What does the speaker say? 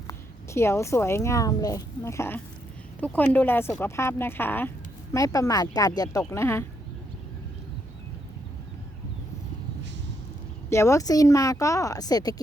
เขียวสวยงามเลยนะคะ ทุกคนดูแลสุขภาพนะคะ ไม่ประมาทกาดอย่าตกนะคะ เดี๋ยววัคซีนมาก็เศรษฐกิจ